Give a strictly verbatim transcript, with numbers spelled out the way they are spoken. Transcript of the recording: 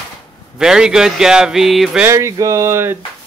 Very good, Gabby. Very good.